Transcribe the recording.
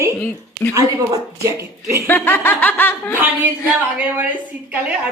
আলিবাবার jacket বানিয়েছিলাম আগের বারে শীতকালে। আর।